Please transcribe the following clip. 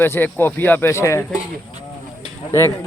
છે, એક કોફી આપે છે, એક.